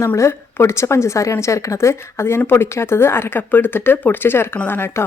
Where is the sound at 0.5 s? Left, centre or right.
Left.